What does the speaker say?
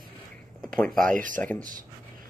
0.5 seconds.